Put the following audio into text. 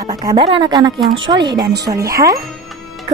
Apa kabar anak-anak yang solih dan solihah?